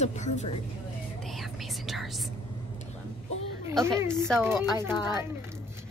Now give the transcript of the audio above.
A pervert. They have mason jars. Okay, so I got